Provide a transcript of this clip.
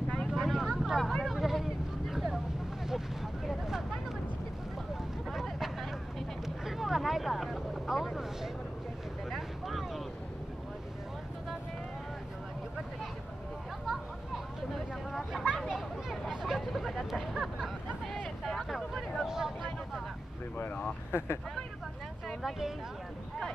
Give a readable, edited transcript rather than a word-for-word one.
雲がないから青空。本当だね。どんだけエンジンやる。